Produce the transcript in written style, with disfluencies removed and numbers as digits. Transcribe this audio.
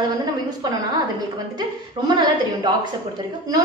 அதை வந்து நம்ம யூஸ் பண்ணோம்னா அதுங்களுக்கு வந்துட்டு ரொம்ப நல்லா தெரியும் டாக்ஸை பொறுத்த வரைக்கும். இன்னொன்று.